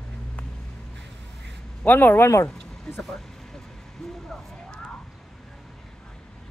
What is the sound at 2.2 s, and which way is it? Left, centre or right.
Speech, left.